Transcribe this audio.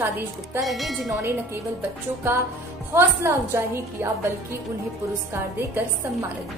आदेश गुप्ता रहे, जिन्होंने न केवल बच्चों का हौसला अफजाई किया बल्कि उन्हें पुरस्कार देकर सम्मानित।